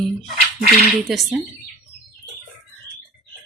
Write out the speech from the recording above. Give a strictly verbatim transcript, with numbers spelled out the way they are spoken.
ডিম দিতেছে।